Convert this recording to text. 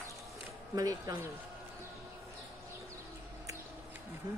Maliit lang yun.